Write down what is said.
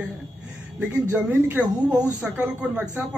हैं, लेकिन जमीन के हूबहू शकल को नक्शा पर।